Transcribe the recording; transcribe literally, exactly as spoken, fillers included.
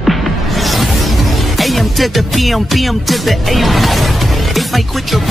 A M to the P M, P M to the A M. If I quit your